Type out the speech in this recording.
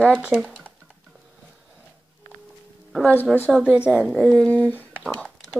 Rzeczy. Wezmę sobie ten. O,